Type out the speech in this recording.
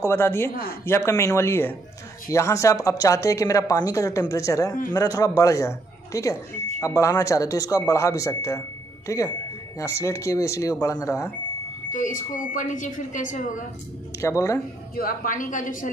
आपको बता दिए, हाँ। ये आपका मैनुअली है। यहाँ से आप चाहते हैं कि मेरा पानी का जो टेम्परेचर है मेरा थोड़ा बढ़ जाए, ठीक है, आप बढ़ाना चाह रहे हैं तो इसको आप बढ़ा भी सकते हैं, ठीक है। यहाँ सेलेक्ट किए हुए इसलिए वो बढ़ नहीं रहा है। तो इसको ऊपर नीचे फिर कैसे होगा? क्या बोल रहे हैं? जो आप पानी का जो।